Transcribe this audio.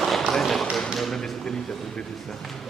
Натхнення, ще не одне десятиліття трудитися.